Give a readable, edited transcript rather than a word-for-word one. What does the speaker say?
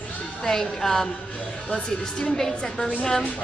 Thank, let's see, there's Stephen Bates at Birmingham.